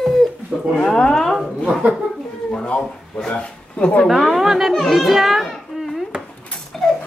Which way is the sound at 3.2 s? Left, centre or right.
Left.